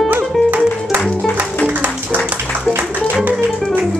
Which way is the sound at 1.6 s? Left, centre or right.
Right.